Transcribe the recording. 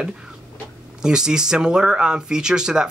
You see similar features to that.